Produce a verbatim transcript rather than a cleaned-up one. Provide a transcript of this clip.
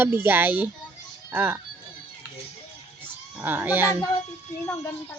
Bigay. Ah. Ah, ayan. Magagawa si Ninong, ganun talaga.